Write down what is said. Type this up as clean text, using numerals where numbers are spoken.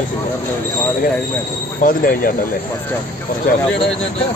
ഫഹദിന്റെ അഴിഞ്ഞാട്ടം അല്ലേ? ഫസ്റ്റ്.